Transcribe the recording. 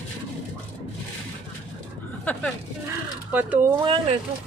ประตูเมืองเนี่ย